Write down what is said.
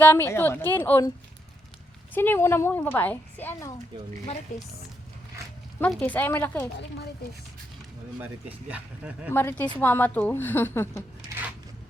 Gamit to, kin on. Sino yung una mo, yung babae? Si ano? Yun. Marites. Marites, ay may laki. Aling Marites. Wala marites diyan. Marites mama to.